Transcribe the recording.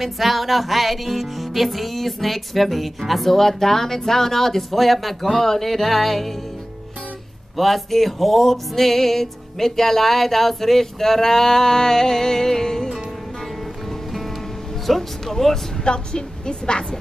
Dammensauna, Heidi, des is nix für mich. A so a Damensauna, des fallt mir gar net ein. Weißt, ich hab's net mit der Leit aus Richterei. Sonst noch was? Dankeschön, das war's jetzt.